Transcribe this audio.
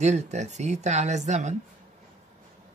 Delta theta على الزمن.